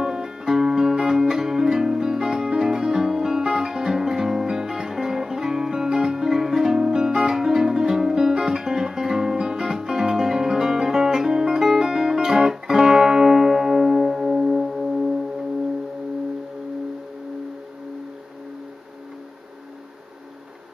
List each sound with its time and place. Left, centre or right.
0.0 s music: centre